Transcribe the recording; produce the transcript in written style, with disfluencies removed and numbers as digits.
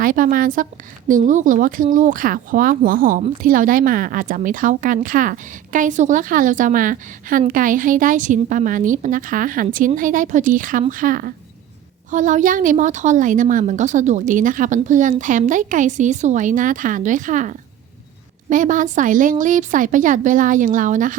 ประมาณสัก 1 ลูกหรือว่าครึ่งลูกค่ะ เพราะว่าหัวหอมที่เราได้มาอาจจะไม่เท่ากันค่ะ ไก่สุกแล้วค่ะเราจะมาหั่นไก่ให้ได้ชิ้นประมาณนี้นะคะ หั่นชิ้นให้ได้พอดีคำค่ะ พอเราย่างในหม้อทอดไร้น้ำมันมันก็สะดวกดีนะคะเพื่อนๆแถมได้ไก่สีสวยน่าทานด้วยค่ะ แม่บ้านสายเร่งรีบสายประหยัดเวลาอย่างเรานะคะ